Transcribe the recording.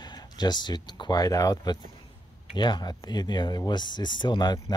just to quiet out. But yeah, you know, it's still not